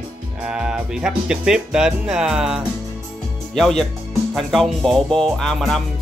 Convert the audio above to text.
Vị khách trực tiếp đến giao dịch thành công bộ Bose AM5.